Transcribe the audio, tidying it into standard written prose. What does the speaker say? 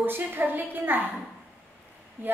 दोषी ठरली की नाही?